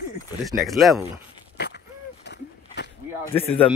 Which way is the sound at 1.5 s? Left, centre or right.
Left.